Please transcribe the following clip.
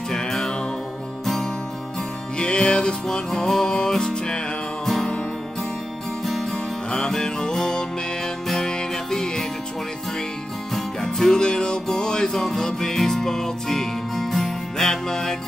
Town. Yeah, this one horse town. I'm an old man married at the age of 23. Got two little boys on the baseball team. That might